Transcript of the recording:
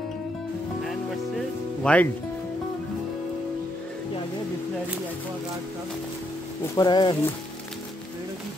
Man versus wild. ऊपर है।